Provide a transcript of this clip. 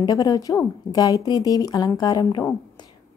రెండవ రోజు గాయత్రీదేవి అలంకారంలో.